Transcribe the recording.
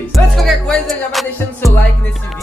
Antes de qualquer coisa, já vai deixando seu like nesse vídeo.